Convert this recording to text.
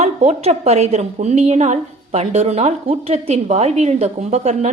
போற்றப் பறைதரும் புண்ணியனால் பண்டொரு நாள் கூற்றத்தின் வாய் வீழ்ந்த கும்பகர்ணன்.